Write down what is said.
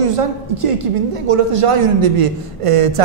Yüzden iki ekibin de gol atacağı yönünde bir